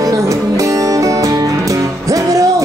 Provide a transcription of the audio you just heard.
Have it all.